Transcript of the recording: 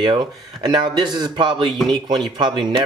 And now this is probably a unique one you probably never